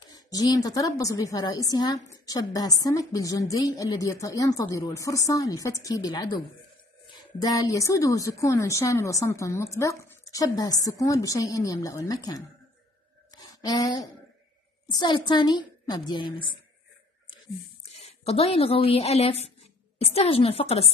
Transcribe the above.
جيم تتربص بفرائسها، شبه السمك بالجندي الذي ينتظر الفرصة للفتك بالعدو. دال يسوده سكون شامل وصمت مطبق، شبه السكون بشيء يملأ المكان. السؤال الثاني ما بدي يا مس. قضايا لغوية. ألف، استخرج من الفقرة.